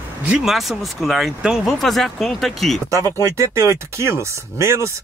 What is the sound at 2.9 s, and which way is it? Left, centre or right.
Speech, right.